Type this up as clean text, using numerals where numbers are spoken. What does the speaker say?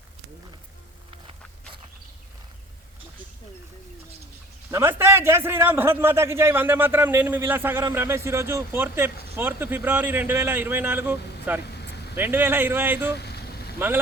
నమస్తే, జై శ్రీరామ్, భరత్ మాతాకి జై, వందే మాతరం. నేను మీ విలాసాగరం రమేష్. ఈరోజు 4 ఫిబ్రవరి 2024, సారీ 2025 మంగళ.